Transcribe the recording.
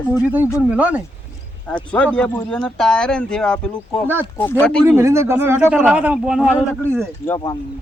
બોરી તો ઉપર મેલો ને. આ છો બે બોરીઓનો ટાયર ને થયો આ પેલું કોક કોક ના, બે બોરી પટી ગયું. મેલીને ગમે હેડો. લાવો તમે બોનો આલો. લકડી છે. લ્યો પણ.